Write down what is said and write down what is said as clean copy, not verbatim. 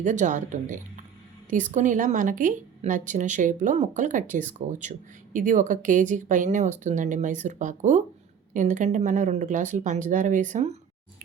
జారుతుంది. తీసుకొని ఇలా మనకి నచ్చిన షేప్లో ముక్కలు కట్ చేసుకోవచ్చు. ఇది ఒక కేజీకి పైనే వస్తుందండి మైసూర్ పాకు. ఎందుకంటే మనం 2 గ్లాసులు పంచదార వేసాం.